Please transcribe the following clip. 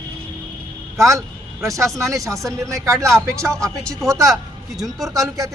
काल प्रशासनाने शासन निर्णय काढला. अपेक्षित होता की जिंतूर तालुक्यातील.